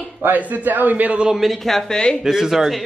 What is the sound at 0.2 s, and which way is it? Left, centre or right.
Speech, right.